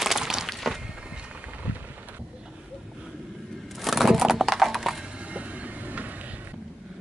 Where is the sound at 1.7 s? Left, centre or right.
Right.